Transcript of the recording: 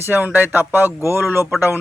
ఉంటాయి తప్ప గోలు లోపల.